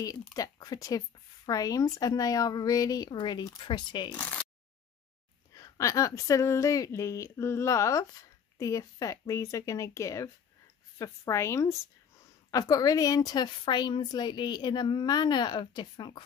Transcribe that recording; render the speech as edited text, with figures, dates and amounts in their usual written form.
Decorative frames, and they are really, really pretty. I absolutely love the effect these are going to give for frames. I've got really into frames lately in a manner of different